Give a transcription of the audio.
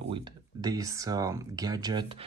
With this gadget.